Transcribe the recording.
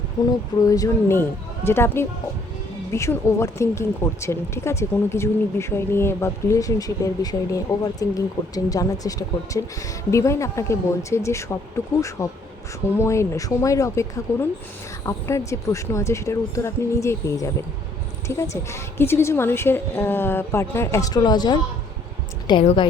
কোনো প্রয়োজন নেই, যেটা আপনি ভীষণ ওভার থিঙ্কিং করছেন, ঠিক আছে? কোনো কিছু বিষয় নিয়ে বা রিলেশনশিপের বিষয় নিয়ে ওভার থিঙ্কিং করছেন, জানার চেষ্টা করছেন। ডিভাইন আপনাকে বলছে যে সবটুকু সব সময়ের অপেক্ষা করুন, আপনার যে প্রশ্ন আছে সেটার উত্তর আপনি নিজেই পেয়ে যাবেন, ঠিক আছে? কিছু কিছু মানুষের partner astrologer, taro.